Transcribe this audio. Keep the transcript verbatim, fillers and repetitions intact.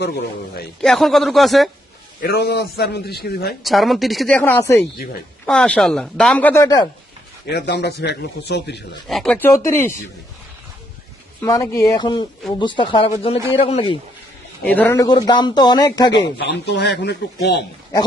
গরু হবে ভাই। এখন কতটুকু আছে? এটার ওজন আছে চার মণ ত্রিশ কেজি ভাই। চার মণ তিরিশ কেজি এখন আছেই। জি ভাই। মাশাআল্লাহ। দাম কত এটার? এটার দাম রাখছে এক লক্ষ চৌত্রিশ হাজার। এক লাখ চৌত্রিশ। জি ভাই। মানে কি এখন অবস্থা খারাপের জন্য কি এরকম নাকি? এই ধরনের গরুর দাম তো অনেক থাকে। দাম তো ভাই এখন একটু কম। এখন।